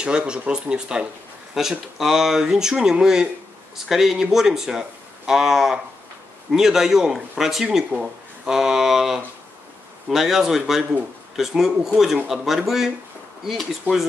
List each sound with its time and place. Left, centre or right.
0.0 s a man's voice: centre